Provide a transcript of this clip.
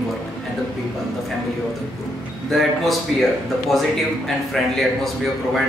Work and the people, the family of the group. The atmosphere, the positive and friendly atmosphere provided.